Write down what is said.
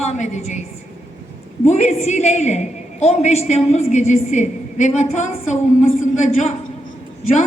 Edeceğiz. Bu vesileyle 15 Temmuz gecesi ve vatan savunmasında can